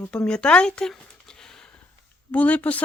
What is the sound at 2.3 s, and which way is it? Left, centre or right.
Speech, left.